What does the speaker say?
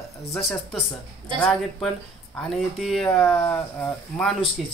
जशाच तसं रागीट पण आणि ती माणुसकीची.